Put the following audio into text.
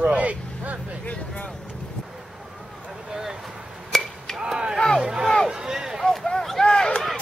Perfect. Good throw.